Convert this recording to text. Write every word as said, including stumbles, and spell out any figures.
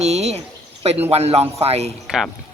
นี้เป็นวันลองไฟ ครับ